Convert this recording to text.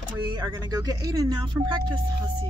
We are gonna go get Aiden now from practice. I'll see